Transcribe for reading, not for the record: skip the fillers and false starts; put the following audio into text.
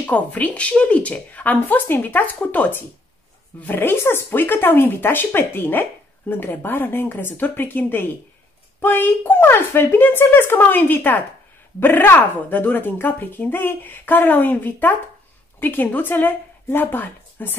Covrig și Elice. Am fost invitați cu toții. Vrei să spui că te-au invitat și pe tine? Îl întrebară neîncrezător prichindeii. Păi, cum altfel? Bineînțeles că m-au invitat. Bravo! Dădură din cap prichindeii care l-au invitat prichinduțele la bal.